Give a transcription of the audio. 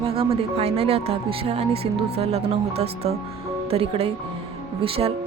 भागामध्ये फायनली आता विशाल आणि सिंधूचं लग्न होत असतं. तर इकडे विशाल.